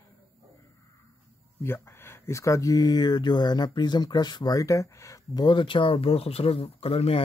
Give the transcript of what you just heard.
या इसका जी जो है ना prism crush white है, बहुत अच्छा और बहुत खूबसूरत कलर में।